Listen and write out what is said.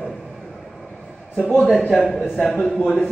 Suppose that sample coalesces.